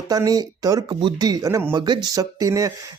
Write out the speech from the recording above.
પોતાની તર્ક બુદ્ધિ અને મગજ શક્તિને.